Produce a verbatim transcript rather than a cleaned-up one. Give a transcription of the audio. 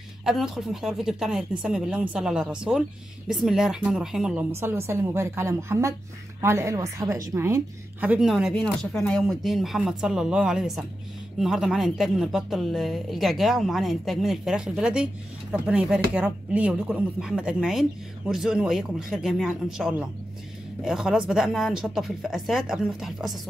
قبل ما ندخل في محتوى الفيديو بتاعنا يا ريت نسمي بالله ونصلي على الرسول. بسم الله الرحمن الرحيم، اللهم صل وسلم وبارك على محمد وعلى اله وأصحابه أجمعين، حبيبنا ونبينا وشفيعنا يوم الدين محمد صلى الله عليه وسلم. النهارده معانا إنتاج من البط الجعجاع، ومعانا إنتاج من الفراخ البلدي. ربنا يبارك يا رب ليا ولكل امه محمد أجمعين، ويرزقني وإياكم الخير جميعا ان شاء الله. آه خلاص بدأنا نشطب في الفقاسات. قبل ما افتح الفقاسه.